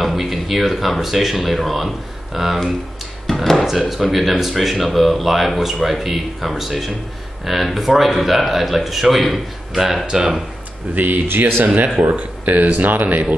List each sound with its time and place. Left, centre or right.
0.0 s speech: centre
10.0 s speech: centre
11.2 s speech: right
11.6 s speech: right